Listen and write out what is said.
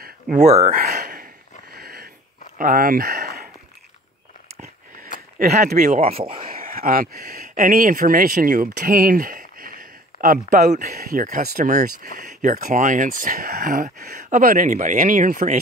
were. It had to be lawful. Any information you obtained about your customers, your clients, about anybody, any information.